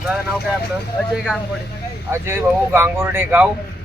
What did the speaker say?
दादा, नाव काय आपलं? अजय गांगोडे. अजय भाऊ गांगुर्डे, गाव?